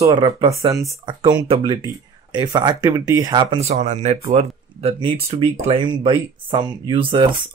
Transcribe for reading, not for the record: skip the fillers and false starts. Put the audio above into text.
Represents accountability. If activity happens on a network that needs to be claimed by some users.